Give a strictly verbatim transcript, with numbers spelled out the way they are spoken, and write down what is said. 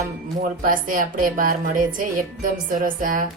Mall પાસે આપણે બહાર મળે છે. એકદમ સરસ આ.